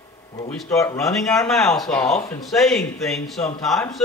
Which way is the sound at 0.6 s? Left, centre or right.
Centre.